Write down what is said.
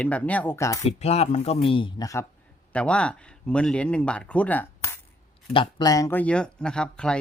แบบเนี้ยโอกาสผิดพลาดมันก็มีนะครับ แต่ว่าเหมือนเหรียญ1 บาทครุฑอ่ะ ดัดแปลงก็เยอะนะครับ ใคร